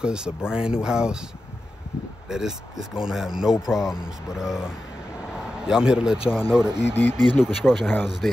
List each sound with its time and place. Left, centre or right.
0.0 s speech: centre
2.2 s speech: centre
6.9 s speech: left
7.3 s speech: centre